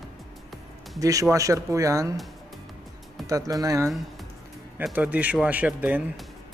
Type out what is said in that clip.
Dishwasher po yan. Yung tatlo na yan. Ito dishwasher din.